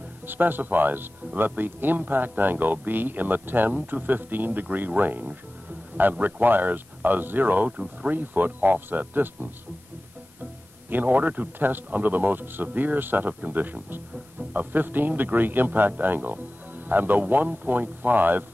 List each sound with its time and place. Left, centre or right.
0.3 s speech: right
10.9 s speech: right